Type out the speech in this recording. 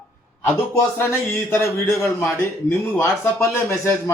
ಅದಕ್ಕೋಸ್ಕರನೇ ಈ ತರ ವಿಡಿಯೋಗಳು ಮಾಡಿ ನಿಮ್ಗೆ ವಾಟ್ಸಪ್ಪಲ್ಲೇ ಮೆಸೇಜ್.